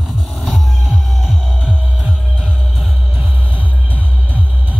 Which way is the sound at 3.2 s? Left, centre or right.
Right.